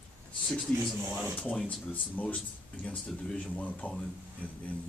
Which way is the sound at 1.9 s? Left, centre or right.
Left.